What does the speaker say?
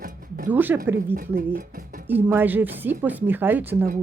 Дуже привітливі і майже всі посміхаються на вулиці.